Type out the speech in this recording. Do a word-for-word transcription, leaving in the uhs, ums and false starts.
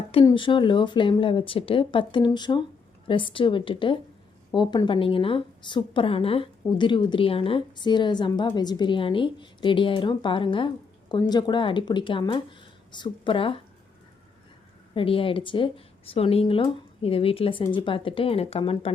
பத்து நிமிஷம் லோ ஃப்ளேமில் வச்சுட்டு பத்து நிமிஷம் ரெஸ்ட்டு விட்டுட்டு ஓப்பன் பண்ணிங்கன்னா சூப்பரான உதிரி உதிரியான சீரக சம்பா வெஜ் பிரியாணி ரெடி ஆயிரும். பாருங்கள், கொஞ்சம் கூட அடி பிடிக்காமல் சூப்பராக ரெடி ஆயிடுச்சு. ஸோ நீங்களும் இதை வீட்டில் செஞ்சு பார்த்துட்டு எனக்கு கமெண்ட் பண்ண.